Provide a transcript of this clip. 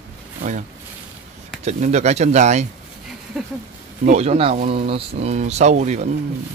Ôi giời. Trịnh được cái chân dài. Nội chỗ nào sâu thì vẫn.